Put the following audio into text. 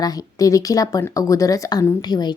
आहे, ते देखील आपण अगोदरच आणून ठेवायचे.